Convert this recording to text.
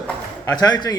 아, 자격증.